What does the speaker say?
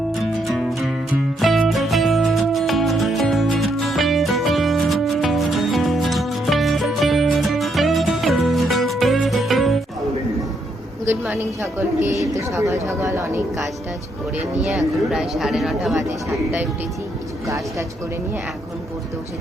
Good morning সকলকে। তো সকাল সকাল অনেক কাজ টাজ করে নিয়ে এখন প্রায় 9:30 বাজে, 7টায় উঠেছি। কিছু কাজ টাজ করে নিয়ে এখন পড়তে বসেছি।